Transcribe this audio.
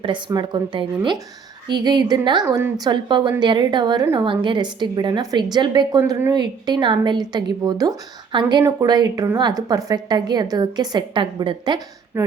Press ಮಾಡ್ಕೊತಾ ಇದ್ದೀನಿ. ಈಗ ಇದನ್ನು ಒಂದು ಸ್ವಲ್ಪ 1-2 ಅವರು ನಾವು ಹಂಗೆ ರೆಸ್ಟಿಗೆ ಬಿಡೋಣ. ಫ್ರಿಜ್ಜಲ್ಲಿ ಬೇಕು ಅಂದ್ರೂ ಇಟ್ಟು ಆಮೇಲೆ ತೆಗಿಬೋದು, ಹಾಗೇನೂ ಕೂಡ ಇಟ್ರು ಅದು ಪರ್ಫೆಕ್ಟಾಗಿ ಅದಕ್ಕೆ ಸೆಟ್ ಆಗಿಬಿಡುತ್ತೆ. ನೋಡಿ.